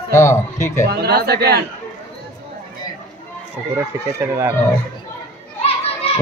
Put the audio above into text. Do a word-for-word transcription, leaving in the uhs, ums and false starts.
हाँ ठीक है। पंद्रह सेकंड। पूरा ठीक है चलेगा।